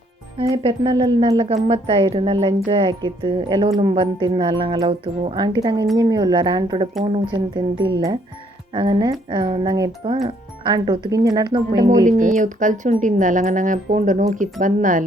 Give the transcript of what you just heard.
അങ്ങനെ പെരുന്നാളെല്ലാം നല്ല ಗಮ್ಮತ್ತಾಯಿರು, നല്ല ಎಂಜಾಯ್ ಆಕಿತ್ತು. ಎಲ್ಲೋലും ಬಂದು ತಿನ್ನಲ್ಲ ನಂಗೆ ಲೌತುಗು. ಆಂಟಿ ನಂಗೆ ಇಂಜೆ ಉಲ್ಲ ಆಂಟೋಡ ಪೋನು ಚೆಂದ ತಿಂದಿಲ್ಲ. അങ്ങനെ ನಂಗೆ ಇಪ್ಪ ಆಂಟೋತ್ತು ಕಿಂಜ ನಡ್ದು ಪೋಯಿ ಮೂಲಿಂಜಿ ಕಲ್ಚುಂಟಿಂದಲ್ಲ. ಹಂಗ ನಂಗೆ ಪೋಂಡು ನೋಕಿತ್ ಬಂದಾಲ.